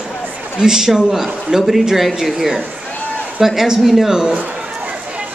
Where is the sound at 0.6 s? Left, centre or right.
Centre.